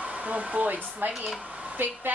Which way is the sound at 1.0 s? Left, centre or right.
Right.